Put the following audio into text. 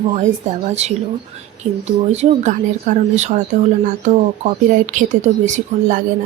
Voice দেওয়া ছিল, কিন্তু ওই যে গানের কারণে সরাতে হলো না, তো কপিরাইট খেতে তো বেশিক্ষণ লাগে না।